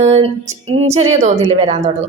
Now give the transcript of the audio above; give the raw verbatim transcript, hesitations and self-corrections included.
ചെറിയ തോതിൽ വരാൻ തുടങ്ങും.